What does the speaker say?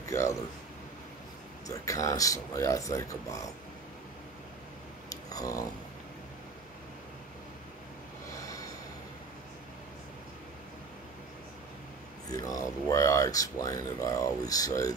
Together that constantly I think about. You know, the way I explain it, I always say